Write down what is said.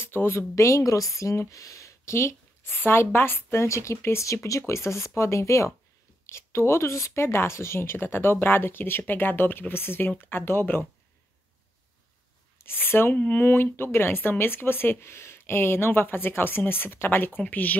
Gostoso, bem grossinho, que sai bastante aqui pra esse tipo de coisa. Então, vocês podem ver, ó, que todos os pedaços, gente, ainda tá dobrado aqui. Deixa eu pegar a dobra aqui pra vocês verem a dobra, ó. São muito grandes. Então, mesmo que você não vá fazer calcinha, mas você trabalhe com pijama,